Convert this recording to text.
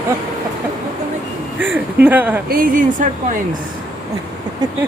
না। এই যে ইনসার্ট কয়েন্স।